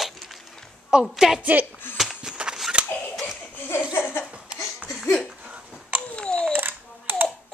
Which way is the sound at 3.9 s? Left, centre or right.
Left.